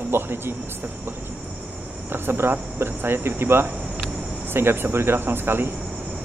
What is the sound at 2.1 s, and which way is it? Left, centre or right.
Speech, right.